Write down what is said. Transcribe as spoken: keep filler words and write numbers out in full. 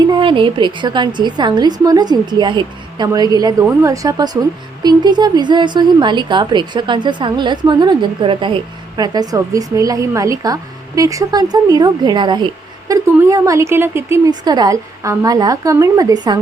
अभिनयाने प्रेक्षकांची चांगलीच मनं जिंकली आहेत. त्यामुळे गेल्या दोन वर्षापासून पिंकीचा विजय असो ही मालिका प्रेक्षकांचं चांगलंच मनोरंजन करत आहे. पण आता सव्वीस मेला ही मालिका प्रेक्षकांचा निरोप घेणार आहे. तर तुम्ही या मालिकेला किती मिस कराल, आम्हाला कमेंटमध्ये सांगा.